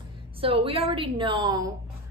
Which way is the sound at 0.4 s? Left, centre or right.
Centre.